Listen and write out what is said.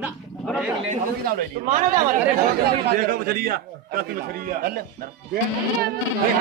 देखो मछलिया, कैसी मछलिया।